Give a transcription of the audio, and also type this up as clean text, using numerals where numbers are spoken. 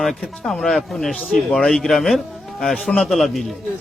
ক্ষেত্রে আমরা এখন এসেছি বড়াই গ্রামের সোনাতলা বিলে।